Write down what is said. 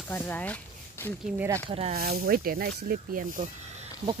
कर रहा है, क्योंकि मेरा थोड़ा वेट है ना, इसलिए पीएम को।